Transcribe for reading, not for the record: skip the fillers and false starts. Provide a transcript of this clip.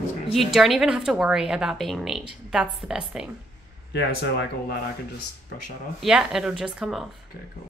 You don't even have to worry about being neat. That's the best thing. Yeah, so like all that, I can just brush that off? Yeah, it'll just come off. Okay, cool.